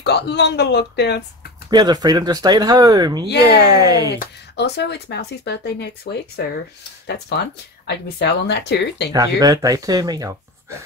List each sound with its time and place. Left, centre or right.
0.0 s speech: left
1.7 s speech: centre
4.1 s speech: left
7.8 s speech: left
9.1 s speech: centre